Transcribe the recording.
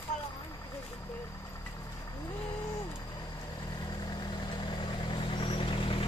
Kolongan gede.